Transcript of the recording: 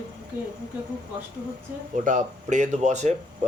বুকে বুকে খুব কষ্ট হচ্ছে। ওটা প্রেত বসে।